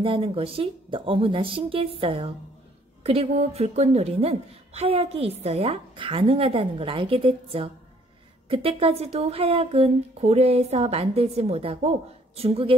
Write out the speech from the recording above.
빛나는 것이 너무나 신기했어요. 그리고 불꽃놀이는 화약이 있어야 가능하다는 걸 알게 됐죠. 그때까지도 화약은 고려에서 만들지 못하고 중국에서.